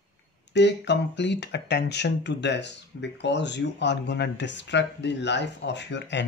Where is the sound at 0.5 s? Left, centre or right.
Left.